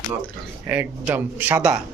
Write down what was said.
নটটা। একদম সাদা।